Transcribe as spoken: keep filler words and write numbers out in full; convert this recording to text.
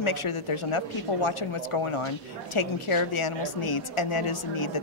Make sure that there's enough people watching what's going on, taking care of the animals' needs, and that is a need that